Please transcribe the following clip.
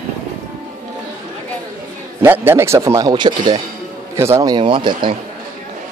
That makes up for my whole trip today, because I don't even want that thing.